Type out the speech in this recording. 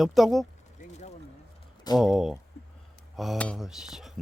없다고? 뺑 잡았네. 아, 씨.